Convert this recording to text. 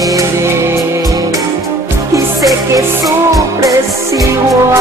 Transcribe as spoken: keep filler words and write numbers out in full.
Y sé que sufres igual.